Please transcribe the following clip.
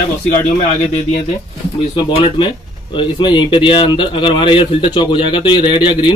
बहुत सी गाड़ियों में आगे दे दिए थे, इसमें बोनेट में, इसमें यहीं पे दिया है अंदर। अगर हमारा एयर फिल्टर चौक हो जाएगा तो ये रेड या ग्रीन।